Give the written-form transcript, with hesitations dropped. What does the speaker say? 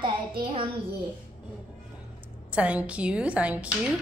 करते हम ये। Thank you, thank you.